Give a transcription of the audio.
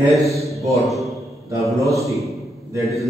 Has got the velocity that is.